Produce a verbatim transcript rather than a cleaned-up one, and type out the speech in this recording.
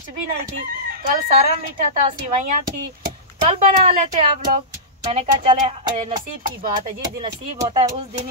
भी नहीं थी, कल सारा मीठा था, सिवैयाँ थी, कल बना लेते आप लोग। मैंने कहा चले नसीब की बात है, जिस दिन नसीब होता है उस दिन।